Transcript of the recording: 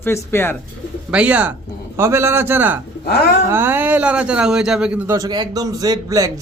Face pair ভাইয়া হবে লাড়াচাড়া? হ্যাঁ, লাড়াচাড়া হয়ে যাবে কিন্তু দর্শক, একদম জেড ব্ল্যাক।